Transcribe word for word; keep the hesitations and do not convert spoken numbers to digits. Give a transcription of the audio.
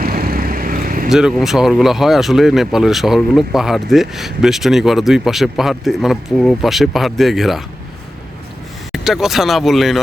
যেরকম শহরগুলো হয় আসলে নেপালের শহরগুলো পাহাড় দিয়ে বেষ্টনী করা, দুই পাশে পাহাড় দিয়ে, মানে পুরো পাশে পাহাড় দিয়ে ঘেরা। একটা কথা না বললেই নয়।